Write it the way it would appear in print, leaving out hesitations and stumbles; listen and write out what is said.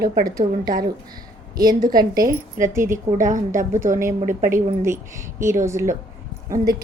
పడుతూ ఉంటారు. ఎందుకంటే ప్రతిదీ కూడా డబ్బుతోనే ముడిపడి ఉంది ఈ రోజుల్లో. అందుకే.